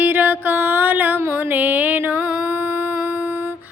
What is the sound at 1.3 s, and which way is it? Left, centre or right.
Music, right.